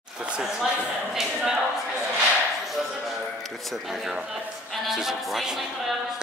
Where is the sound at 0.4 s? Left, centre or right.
Centre.